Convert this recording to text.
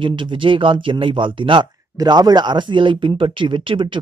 என்று விஜயகாந்த் என்னை வாழ்த்தினார். திராவிட அரசியலை பின்பற்றி வெற்றி பெற்று